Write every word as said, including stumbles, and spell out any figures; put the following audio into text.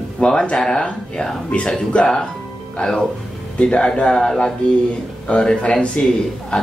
Wawancara ya bisa juga kalau tidak ada lagi e, referensi.